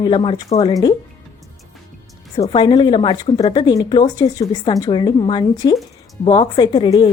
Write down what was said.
ఇలా మడుచుకోవాలండి. సో ఫైనల్గా ఇలా మడుచుకున్న తర్వాత దీన్ని క్లోజ్ చేసి చూపిస్తాను చూడండి. మంచి బాక్స్ అయితే రెడీ.